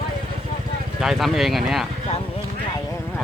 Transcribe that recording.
ยายทำเองอันเนี้ย ทำเองขายเอง